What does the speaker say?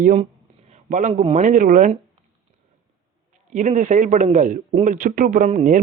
வழங்கும் மனிதர்களுடன் இருந்து செயல்படுங்கள். உங்கள் சுற்றுப்புறம்.